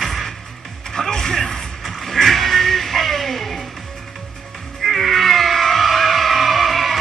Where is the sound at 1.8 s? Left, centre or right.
Centre.